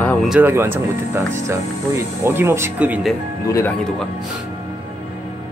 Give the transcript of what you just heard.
아, 온전하게 완성 못했다 진짜. 거의 어김없이급인데 노래 난이도가.